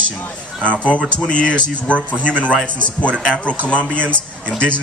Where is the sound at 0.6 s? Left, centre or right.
Left.